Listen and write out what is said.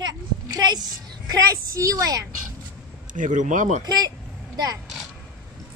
Красивая. Я говорю, мама. Да.